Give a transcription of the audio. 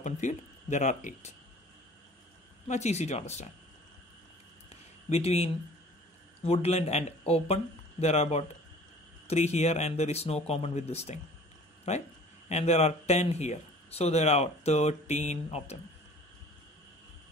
Open field, there are 8. Much easy to understand. Between woodland and open, there are about 3 here, and there is no common with this thing, right? And there are 10 here, so there are 13 of them.